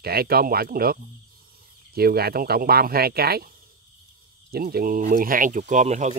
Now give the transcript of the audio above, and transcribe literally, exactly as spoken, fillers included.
Kệ cơm hoài cũng được. Chiều gài tổng cộng ba mươi hai cái. Dính chừng mười hai chục cơm này thôi.